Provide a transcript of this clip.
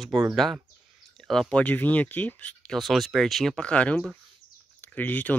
Transbordar, ela pode vir aqui, que elas são espertinhas pra caramba. Acredite ou